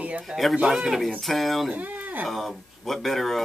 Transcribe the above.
Everybody's going to be in town, and what better